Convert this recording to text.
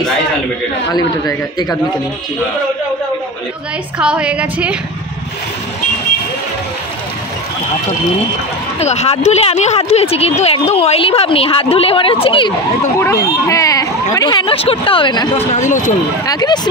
Rice unlimited. Unlimited रहेगा एक आदमी के लिए। তো গাইস, খাওয়া হয়ে গেছে। হাতটা ধুয়ে নিন। দেখো, হাত ধুলে, আমিও হাত ধুয়েছি, কিন্তু একদম অয়েলি ভাব নেই। হাত ধুলে মনে হচ্ছে কি পুরো, হ্যাঁ, মানে হ্যান্ড ওয়াশ করতে হবে না। না দিলেও চলবে। হ্যাঁ, কিন্তু।